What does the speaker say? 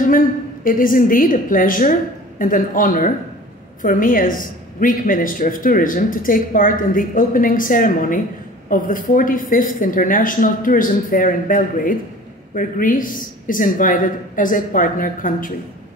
Gentlemen, it is indeed a pleasure and an honor for me as Greek Minister of Tourism to take part in the opening ceremony of the 45th International Tourism Fair in Belgrade, where Greece is invited as a partner country.